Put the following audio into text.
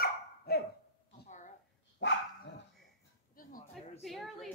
How far up? It doesn't look I barely.